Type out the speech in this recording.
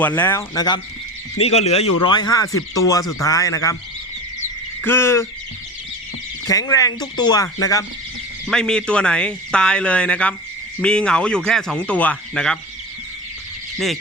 วนแล้วนะครับ นี่ก็เหลืออยู่150ตัวสุดท้ายนะครับ คือ แข็งแรงทุกตัวนะครับ ไม่มีตัวไหนตายเลยนะครับ มีเหงาอยู่แค่2ตัวนะครับ นี่